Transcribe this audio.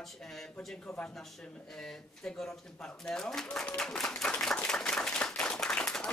Podziękować naszym tegorocznym partnerom.